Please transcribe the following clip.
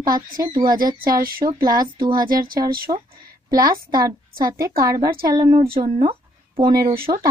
পাচ্ছে 2400 plus 2400 plus তার সাথে কারবার চালানোর জন্য 1500।